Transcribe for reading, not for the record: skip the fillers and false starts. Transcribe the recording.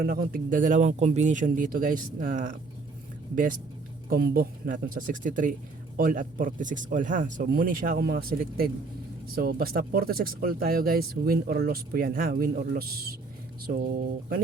Akong tigdadalawang combination dito guys na best combo natin sa 63 all at 46 all ha. So muni siya akong mga selected. So basta 46 all tayo guys, win or loss po yan ha, win or loss. So kani.